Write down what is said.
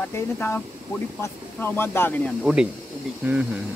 වටේන තව පොඩි පස් රවුමක් දාගෙන යන්න. උඩින්. උඩින්.